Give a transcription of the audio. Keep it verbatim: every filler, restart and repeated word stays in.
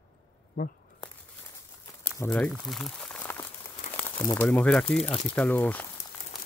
Bueno, a ver ahí. Como podemos ver aquí, aquí están los,